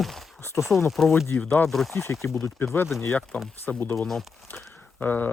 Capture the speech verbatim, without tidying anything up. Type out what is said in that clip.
Стосовно проводів, да, дротів, які будуть підведені, як там все буде воно.